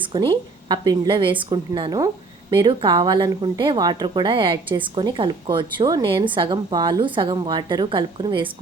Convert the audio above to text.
తీసుకుని ఆ పిండిలో వేసుకుంటున్నాను. మీరు కావాలనుకుంటే వాటర్ కూడా యాడ్ చేసుకొని కలుపుకోవచ్చు. నేను సగం పాలు సగం వాటరు కలుపుకొని.